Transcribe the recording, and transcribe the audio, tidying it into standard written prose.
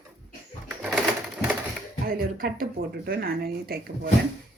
அதில் ஒரு கட்டு போட்டுட்டு நான் தைக்க போகிறேன்.